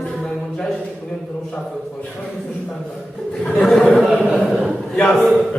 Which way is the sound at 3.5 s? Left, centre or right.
Centre.